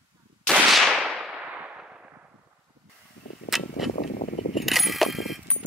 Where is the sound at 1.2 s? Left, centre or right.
Centre.